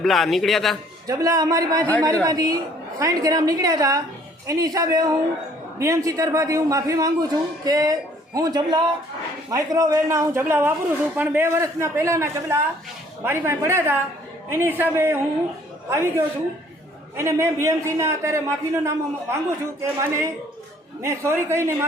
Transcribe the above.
જબલા નીકળ્યા હતા? જબલા અમારી પાસેથી, મારી પાસેથી 60 ગ્રામ નીકળ્યા હતા. એની હિસાબે હું બીએમસી તરફથી હું માફી માંગુ છું કે હું જબલા માઇક્રોવેવના હું જબલા વાપરું છું, પણ 2 વર્ષના પહેલાંના જબલા મારી પાસે પડ્યા હતા, એની હિસાબે હું આવી ગયો છું. એને મેં બીએમસીના અત્યારે માફીનું નામ માંગુ છું કે મને મેં સોરી કહીને.